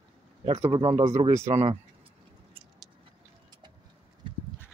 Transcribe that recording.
Jak to wygląda z drugiej strony?